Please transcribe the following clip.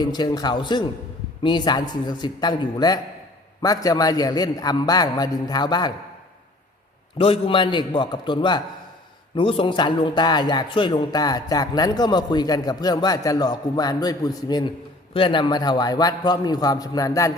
ณเชิงเขาซึ่งมีศาลสิ่งศักดิ์สิทธิ์ตั้งอยู่และ มักจะมาแหย่เล่นอำบ้างมาดึงเท้าบ้าง โดยกุมารเด็กบอกกับตนว่า หนูสงสารหลวงตาอยากช่วยหลวงตา จากนั้นก็มาคุยกันกับเพื่อนว่าจะหล่อกุมารด้วยปูนซีเมนต์เพื่อนำมาถวายวัดเพราะมีความชำนาญด้าน